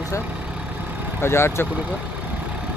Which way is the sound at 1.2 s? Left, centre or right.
Left.